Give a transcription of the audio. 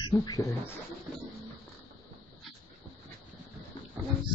Snoepje eet.